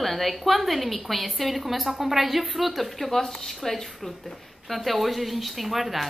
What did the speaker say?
Aí quando ele me conheceu, ele começou a comprar de fruta, porque eu gosto de chiclete de fruta. Então até hoje a gente tem guardado.